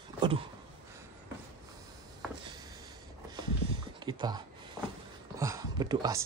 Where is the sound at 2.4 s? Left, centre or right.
Centre.